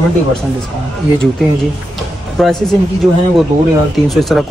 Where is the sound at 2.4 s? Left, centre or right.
Centre.